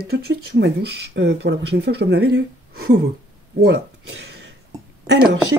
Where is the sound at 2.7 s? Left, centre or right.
Right.